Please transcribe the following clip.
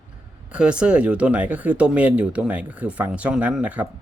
Cursor อยู่ตัวไหนก็คือตัว main อยู่ตรงไหนก็คือฟังช่องนั้นนะครับ